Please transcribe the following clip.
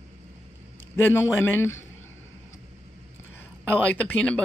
Then the lemon. I like the peanut butter.